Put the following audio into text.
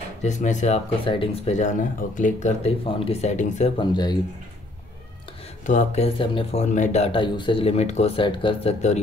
जिसमें से आपको सेटिंग्स पे जाना है और क्लिक करते ही फ़ोन की सेटिंग्स से बन जाएगी। तो आप कैसे अपने फ़ोन में data usage limit को सेट कर सकते हो और।